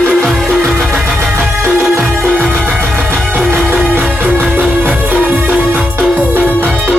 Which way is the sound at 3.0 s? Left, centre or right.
Centre.